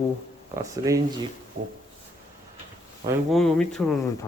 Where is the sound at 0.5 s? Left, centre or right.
Centre.